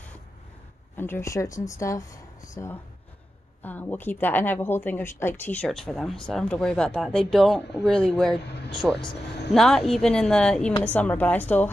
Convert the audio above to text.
Undershirts and stuff. So we'll keep that. And I have a whole thing of like t-shirts for them, so I don't have to worry about that. They don't really wear shorts, not even in the summer, but I still